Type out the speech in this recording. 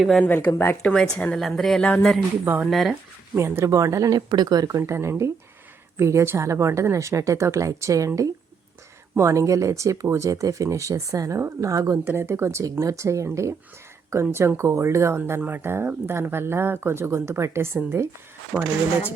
Everyone, welcome back to my channel. అందరూ ఎలా ఉన్నారండి? బాగున్నారా? మీ అందరూ బాగుండాలని ఎప్పుడు కోరుకుంటానండి. వీడియో చాలా బాగుంటుంది, నచ్చినట్టయితే ఒక లైక్ చేయండి. మార్నింగే లేచి పూజ అయితే ఫినిష్ చేస్తాను. నా గొంతునైతే కొంచెం ఇగ్నోర్ చేయండి, కొంచెం కోల్డ్గా ఉందన్నమాట. దానివల్ల కొంచెం గొంతు పట్టేసింది. మార్నింగే లేచి.